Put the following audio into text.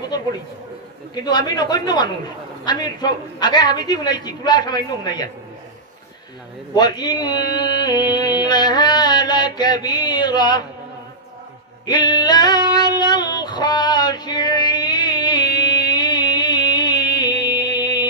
বছর পড়েছি, কিন্তু আমি নগণ্য মানুষ। আমি আগে হাফিজি শুনাইছি, তুলা সামান্য শুনাই আছি। وإنها لكبيرة إلا على الخاشعين।